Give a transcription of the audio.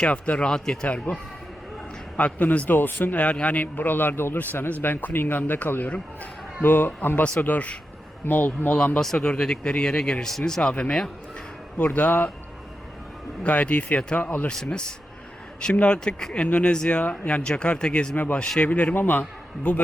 2 hafta rahat yeter bu. Aklınızda olsun. Eğer yani buralarda olursanız, ben Kuningan'da kalıyorum. Bu Ambassador Mall, Mall Ambassador dedikleri yere gelirsiniz, AVM'ye. Burada gayet iyi fiyata alırsınız. Şimdi artık Endonezya, yani Jakarta gezime başlayabilirim ama bu